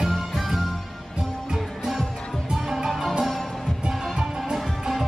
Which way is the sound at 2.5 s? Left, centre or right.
Centre.